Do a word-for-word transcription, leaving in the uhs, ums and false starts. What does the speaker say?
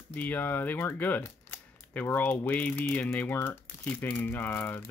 The uh, they weren't good. They were all wavy and they weren't keeping uh,